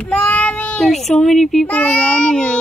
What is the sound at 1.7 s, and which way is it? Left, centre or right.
Speech, left.